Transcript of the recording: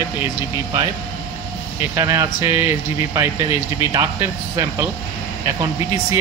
HDP pipe, এখানে আছে HDP পাইপের এইচডিপি ডাক্টের স্যাম্পল। এখন বিটিসি।